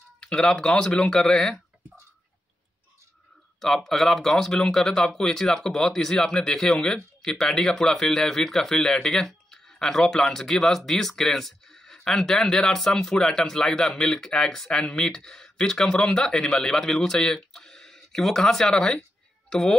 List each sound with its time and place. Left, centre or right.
0.2 s speech: centre
3.6 s speech: centre